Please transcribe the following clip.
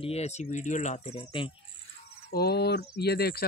लिए ऐसी वीडियो लाते रहते हैं। और ये देख सकते।